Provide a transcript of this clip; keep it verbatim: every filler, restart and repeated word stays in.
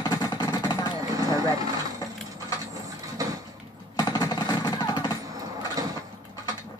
Annihilator ready.